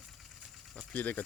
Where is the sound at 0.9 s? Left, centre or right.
Left.